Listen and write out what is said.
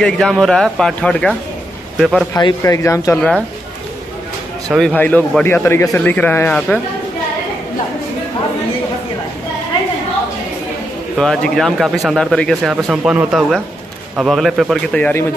Exam हो रहा है पार्ट थर्ड का, पेपर 5 का एग्जाम चल रहा है। सभी भाई लोग बढ़िया तरीके से लिख रहे हैं यहाँ पे। तो आज एग्जाम काफ़ी शानदार तरीके से यहाँ पे संपन्न होता हुआ। अब अगले पेपर की तैयारी में।